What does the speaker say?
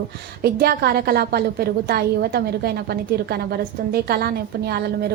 విద్యా కార్యకలాపాలు పెరుగుతాయి. యువత మెరుగైన పనితీరు కనబరుస్తుంది. కళా నైపుణ్యాలను